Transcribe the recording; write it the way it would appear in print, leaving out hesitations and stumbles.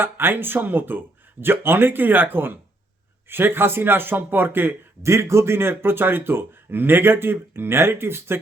আইনসম্মত যে অনেকেই এখন শেখ হাসিনার সম্পর্কে দীর্ঘদিনের প্রচারিত নেগেটিভ ন্যারেটিভস থেকে।